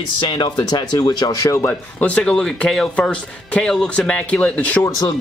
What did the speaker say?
Sand off the tattoo, which I'll show, but let's take a look at KO first. KO looks immaculate. The shorts look